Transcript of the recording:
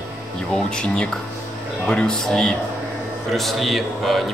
Его ученик Брюс Ли. Брюс Ли не